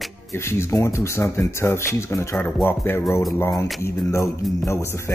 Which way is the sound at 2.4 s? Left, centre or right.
Left.